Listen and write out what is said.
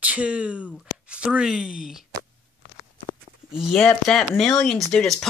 2, 3. Yep, that Millions dude is